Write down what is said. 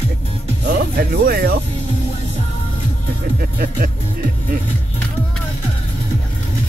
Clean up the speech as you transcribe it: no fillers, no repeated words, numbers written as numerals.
哦，很会哦。